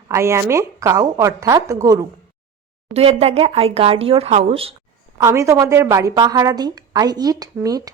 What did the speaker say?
I am a cow, অর্থাৎ গরু। দুয়ের দাগে I guard your house, আমি তোমাদের বাড়ি পাহারা দিই। I eat meat.